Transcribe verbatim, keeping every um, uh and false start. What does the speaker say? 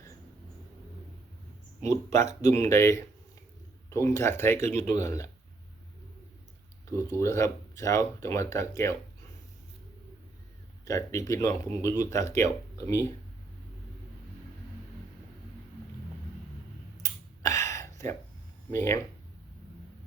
หมุดปักยุ่มใด ธงชาติไทยก็อยู่ตรงนั้นแหละ สู้ๆนะครับชาวจังหวัดสระแก้ว ญาติพี่น้องผมก็อยู่สระแก้วก็มี แซ่บมีแหง